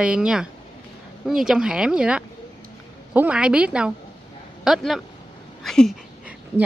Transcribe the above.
Tiền nha, giống như trong hẻm vậy đó, cũng không ai biết đâu, ít lắm.